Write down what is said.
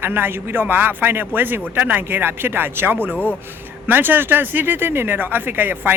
အနိုင်ယူပြီးတော့မှ final ပွဲစဉ်ကိုတက်နိုင်ခဲ့တာဖြစ်တာကြောင့်မို့လို့ Manchester City အနေနဲ့တော့ FA Cup ရဲ့